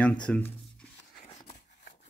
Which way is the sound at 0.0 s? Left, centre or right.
Centre.